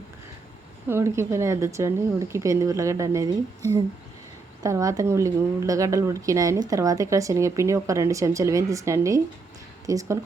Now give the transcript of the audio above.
ఉడికిపోయినాయి చూడండి, ఉడికిపోయింది ఉర్లగడ్డ అనేది. తర్వాత ఉర్లగడ్డలు ఉడికినాయని తర్వాత ఇక్కడ శనగపిండి ఒక 2 చెంచాలు వేసి తీసినండి. తీసుకొని.